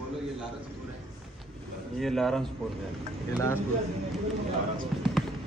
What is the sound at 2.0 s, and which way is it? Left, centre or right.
Speech, centre.